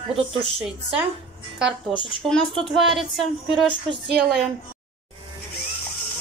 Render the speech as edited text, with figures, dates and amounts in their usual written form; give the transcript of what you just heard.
Будут тушиться. Картошечка у нас тут варится. Пюрешку сделаем.